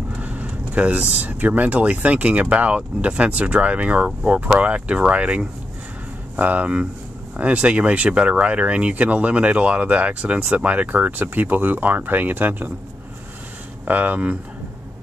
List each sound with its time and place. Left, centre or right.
0.1 s speech: right
13.8 s speech: right